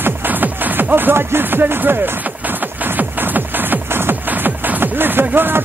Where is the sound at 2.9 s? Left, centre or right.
Right.